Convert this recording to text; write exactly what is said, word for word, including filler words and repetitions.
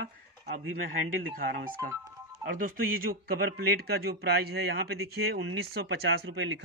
अभी मैं हैंडल दिखा रहा हूँ इसका। और दोस्तों ये जो कवर प्लेट का जो प्राइस है यहाँ पे देखिए उन्नीस सौ पचास रुपये लिखा।